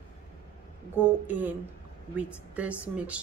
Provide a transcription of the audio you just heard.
Go in with this mixture.